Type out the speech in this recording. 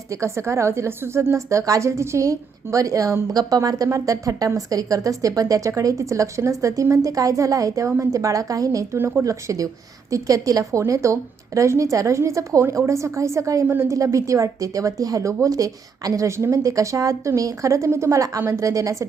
ते कसं करावं तिला सुचत नसतं. काजल तिची गप्पा मारता मारता थट्टा मस्करी करत असते, पण त्याच्याकडे तिचं लक्ष नसतं. ती म्हणते काय झालं आहे? तेव्हा म्हणते बाळा काही नाही, तू नको लक्ष देऊ. तितक्यात तिला फोन येतो रजनीचा. रजनीचा फोन एवढा सकाळी सकाळी म्हणून तिला भीती वाटते. तेव्हा ती हॅलो बोलते आणि रजनी म्हणते कशा आहात तुम्ही? खरं तर मी तुम्हाला आमंत्रण देण्यासाठी.